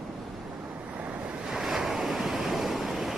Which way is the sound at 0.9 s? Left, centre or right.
Right.